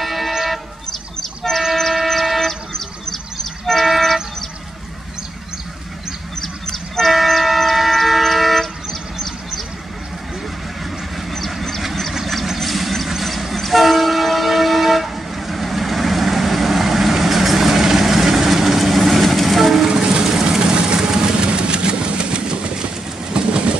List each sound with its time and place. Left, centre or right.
0.0 s music: centre
2.0 s vehicle: centre
6.4 s train: centre
7.2 s vehicle: centre
11.3 s vehicle: centre
13.2 s train: centre
19.9 s vehicle: centre
23.3 s train: right